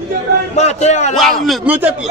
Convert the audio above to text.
Maten an la. Nou te.